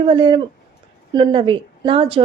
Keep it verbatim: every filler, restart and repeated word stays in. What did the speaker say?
వలె నున్నవి. నా.